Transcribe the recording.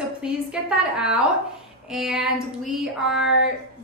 So please get that out. And we are